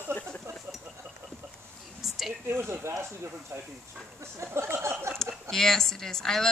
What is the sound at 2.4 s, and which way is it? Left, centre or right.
Speech, right.